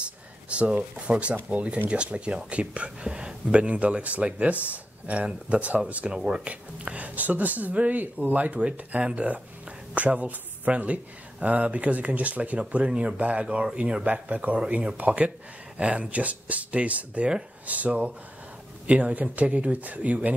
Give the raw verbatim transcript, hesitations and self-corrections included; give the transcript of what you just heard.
So for example, you can just like, you know, keep bending the legs like this, and that's how it's gonna work. So this is very lightweight and uh, travel friendly, uh, because you can just like, you know, put it in your bag or in your backpack or in your pocket and just stays there. So you know, you can take it with you anywhere.